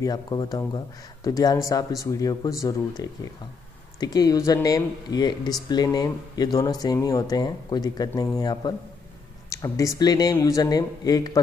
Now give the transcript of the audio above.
भी आपको बताऊंगा, तो ध्यान से आप इस वीडियो को ज़रूर देखिएगा। देखिए यूज़र नेम, ये डिस्प्ले नेम, ये दोनों सेम ही होते हैं, कोई दिक्कत नहीं है यहाँ पर। अब display name, user name एक।